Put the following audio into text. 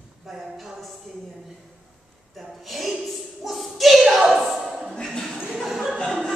By a Palestinian that hates mosquitoes!